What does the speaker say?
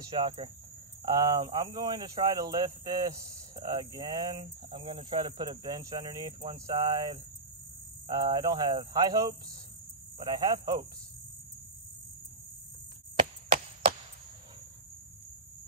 Shocker. I'm going to try to lift this again. I'm going to try to put a bench underneath one side. I don't have high hopes, but I have hopes.